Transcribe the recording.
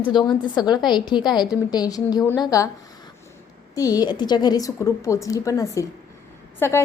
दोघांचं सगळं काही ठीक आहे, तुम्ही टेन्शन घेऊ नका. ती तिच्या घरी सुखरूप पोचली पण असेल. सकाळी.